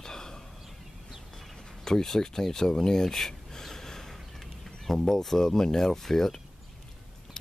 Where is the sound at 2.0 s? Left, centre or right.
Centre.